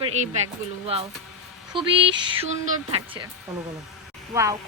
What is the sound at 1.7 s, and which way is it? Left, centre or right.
Speech, centre.